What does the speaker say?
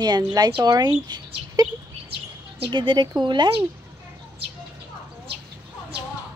Ayan, light orange. Ang ganda ng kulay.